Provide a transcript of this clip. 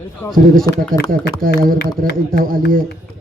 सुरेख अशा प्रकारचा फटका, यावर मात्र एक धाव आली आहे.